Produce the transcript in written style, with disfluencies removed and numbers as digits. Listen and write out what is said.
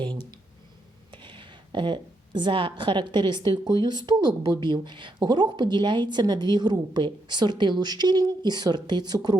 За характеристикою стулок бобів горох поділяється на дві групи – сорти лущильні і сорти цукрові.